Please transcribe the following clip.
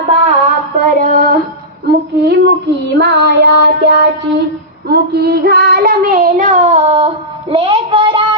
बाकर. मुखी मुखी माया त्याची, मुखी घाल मेल लेकरा.